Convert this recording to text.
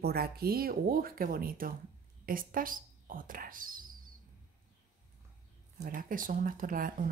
Por aquí, ¡uy, qué bonito! Estas otras. La verdad que son unas